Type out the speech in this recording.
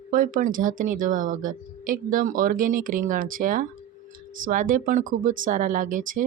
કોઈ પણ જાતની દવા વગર એકદમ ઓર્ગેનિક રીંગણ છે આ. સ્વાદે પણ ખૂબ જ સારા લાગે છે.